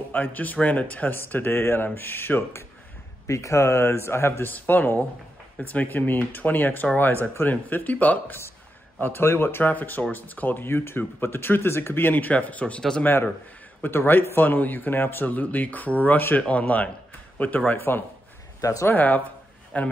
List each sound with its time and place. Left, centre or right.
0.1 s speech: left
3.3 s speech: left
9.0 s speech: left
9.7 s speech: left
13.0 s speech: left
17.7 s speech: left
18.6 s speech: left
18.9 s speech: left